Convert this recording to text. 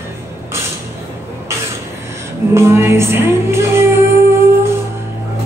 Wise and new.